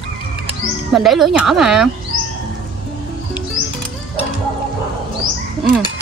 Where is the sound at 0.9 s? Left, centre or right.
Centre.